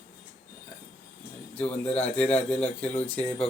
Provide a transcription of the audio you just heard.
જો અંદર રાધે રાધે લખેલું છે.